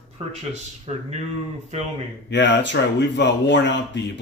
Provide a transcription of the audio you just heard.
Purchase for new filming. Yeah, that's right. We've worn out the